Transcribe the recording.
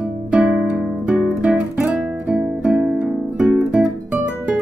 (no speech)